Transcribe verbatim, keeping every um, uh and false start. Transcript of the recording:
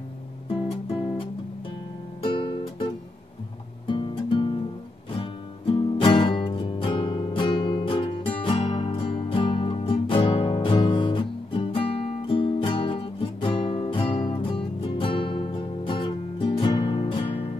(no speech)